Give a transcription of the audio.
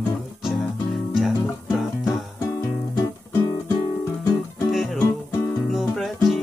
Mucha Chaco Prata. Pero no.